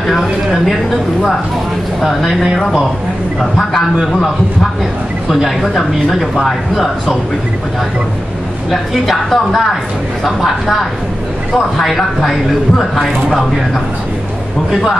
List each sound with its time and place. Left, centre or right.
0.0 s speech: centre
2.0 s speech: centre
5.3 s speech: centre
8.6 s speech: centre
14.7 s speech: centre